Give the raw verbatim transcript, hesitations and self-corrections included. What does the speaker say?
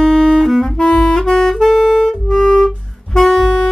(no speech)